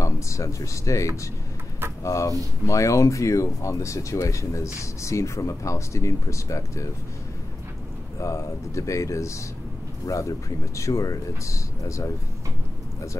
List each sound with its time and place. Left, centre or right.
0.0 s speech: left
8.2 s speech: left